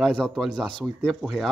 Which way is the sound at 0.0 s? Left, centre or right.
Centre.